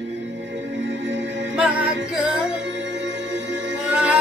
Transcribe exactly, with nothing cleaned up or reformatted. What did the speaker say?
My girl, my.